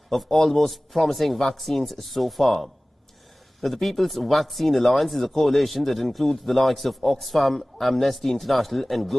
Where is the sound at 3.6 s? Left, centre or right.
Centre.